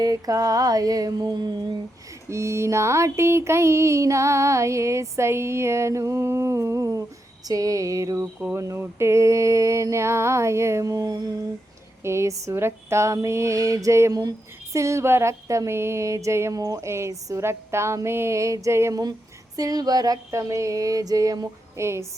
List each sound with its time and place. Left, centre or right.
0.0 s mantra: right
2.3 s mantra: right
12.0 s mantra: right
16.9 s mantra: right
19.5 s mantra: right
20.3 s mantra: right
21.8 s mantra: right